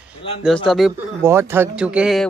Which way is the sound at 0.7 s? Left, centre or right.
Centre.